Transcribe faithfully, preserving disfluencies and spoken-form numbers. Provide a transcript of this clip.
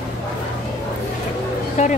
Sorry.